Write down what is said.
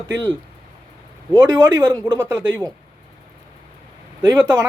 ஓடி ஓடி வரும் குடும்பத்தில் தெய்வத்தை.